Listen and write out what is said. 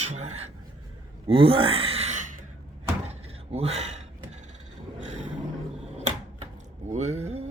우와. 우와. 우와.